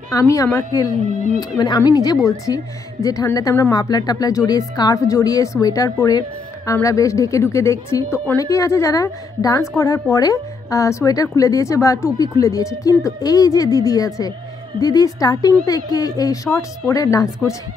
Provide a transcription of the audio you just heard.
আমি আমাকে মানে আমি নিজে বলছি যে ঠান্ডাতে আমরা মাফলার টাফলার জড়িয়ে, স্কার্ফ জড়িয়ে, সোয়েটার পরে আমরা বেশ ঢেকে ঢুকে দেখছি। তো অনেকেই আছে যারা ডান্স করার পরে সোয়েটার খুলে দিয়েছে বা টুপি খুলে দিয়েছে, কিন্তু এই যে দিদি আছে, দিদি স্টার্টিং থেকে এই শর্টস পরে ডান্স করছে।